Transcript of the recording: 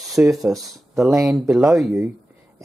Surface, the land below you.